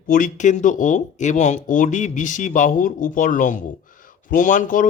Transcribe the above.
পরিকেন্দ্র ও এবং ওডি বিসি বাহুর উপর লম্ব। প্রমাণ করো।